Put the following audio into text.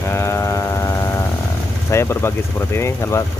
Saya berbagi seperti ini.